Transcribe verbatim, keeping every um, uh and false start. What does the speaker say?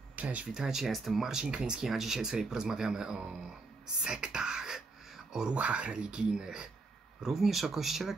Cześć, witajcie, jestem Marcin Kryński, a dzisiaj sobie porozmawiamy o sektach, o ruchach religijnych, również o Kościele.